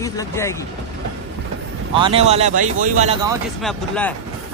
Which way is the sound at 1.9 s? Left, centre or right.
Centre.